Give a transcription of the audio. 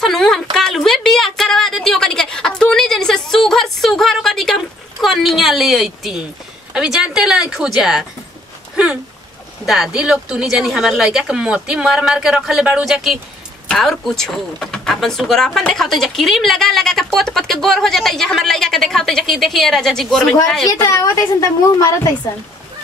नु हम काल हुए बियाह करवा देती ओकनी के, आ तूने जनी से सुघर सुघर ओकनी के हम कनिया ले अइती। अभी जानते नहीं खुजा। दादी लोग तूनी जानी हमार लड़का के मोती मार मार के रखले बाड़ू जा की और कुछ हो अपन सुगर अपन देखाते जा, क्रीम लगा लगा के पोत पोत के गोर हो जाता जा, हमार लड़का के देखाते जा कि देखिए राजा जी गोर में। सुघर तो आवत ऐसन त मुंह मारत ऐसन।